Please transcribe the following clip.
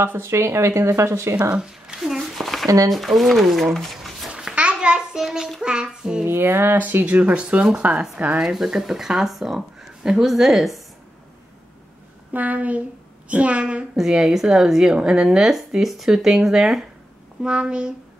Across the street? Everything's across the street, huh? Yeah. And then, ooh. I draw swimming classes. Yeah, she drew her swim class, guys. Look at Picasso. And who's this? Mommy. Gianna. Yeah, you said that was you. And then this, these two things there. Mommy.